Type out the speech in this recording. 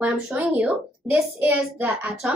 I'm showing you. This is the atom.